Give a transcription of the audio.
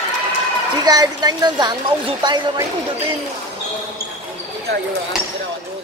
Chí gai thì đánh đơn giản mà ông rụt tay nó đánh không tự tin.